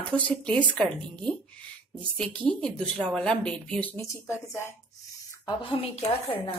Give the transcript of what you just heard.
हाथों से प्रेस कर लेंगे जिससे कि दूसरा वाला ब्रेड भी उसमें चिपक जाए। अब हमें क्या करना।